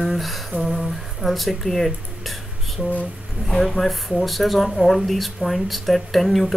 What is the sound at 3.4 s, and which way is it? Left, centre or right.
Speech, centre.